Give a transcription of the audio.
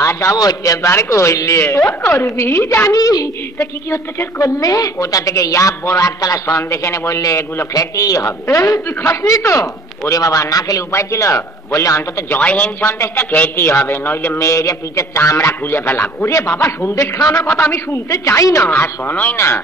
সব অত্যাচার করলে। ও করবি জানি। তা কি কি অত্যাচার করলে? কোথা থেকে ইয়া বড় একতলা সন্দেশ এনে বললে এগুলো খেতেই হবে। তুই খাসনি তো? ওরে বাবা, না খেলে উপায় ছিল? বললে অন্তত জয় হিন্দ সন্দেশটা খেতেই হবে, নইলে মেরে পিঠে চামড়া খুলে ফেলাবো। ওরে বাবা, সন্দেশ খাওয়ানোর কথা আমি শুনতে চাই না। আর শোনোই না।